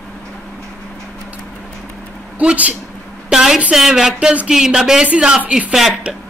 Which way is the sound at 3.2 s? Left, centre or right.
Centre.